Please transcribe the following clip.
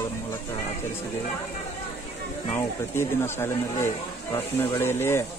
ಮೂಲಕ ಆಚರಿಸಿದ್ದೇವೆ. ನಾವು ಪ್ರತಿದಿನ ಶಾಲೆಯಲ್ಲಿ ಪ್ರಾರ್ಥನೆ ವೇಳೆಯಲ್ಲಿಯೇ.